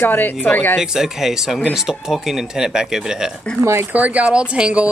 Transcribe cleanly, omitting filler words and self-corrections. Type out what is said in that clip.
Got it. Sorry, You got it guys. fixed? Okay, so I'm going to stop talking and turn it back over to her. My cord got all tangled.